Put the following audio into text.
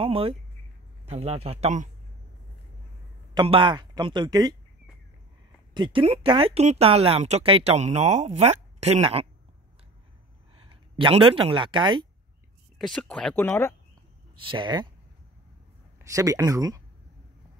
Mới thành ra là 130, 140 kg. Thì chính cái chúng ta làm cho cây trồng nó vác thêm nặng, dẫn đến rằng là cái sức khỏe của nó đó sẽ bị ảnh hưởng.